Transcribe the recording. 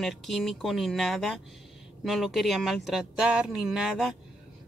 Químico ni nada. No lo quería maltratar ni nada.